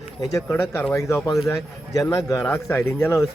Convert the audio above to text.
हेंचेर कडक कारवाय जावपाक जाय. जेन्ना घराक सायडीन जेन्ना.